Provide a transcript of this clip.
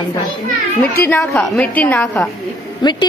मिट्टी ना खा, मिट्टी ना खा, मिट्टी।